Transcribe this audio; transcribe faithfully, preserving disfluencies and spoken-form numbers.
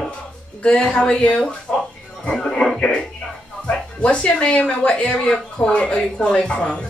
Good. How are you? I'm doing okay. What's your name and what area code are you calling from?